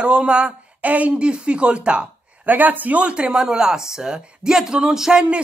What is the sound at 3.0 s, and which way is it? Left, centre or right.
Speech, right.